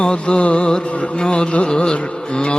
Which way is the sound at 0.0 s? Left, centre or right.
Left.